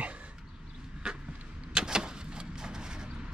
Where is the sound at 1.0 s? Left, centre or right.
Centre.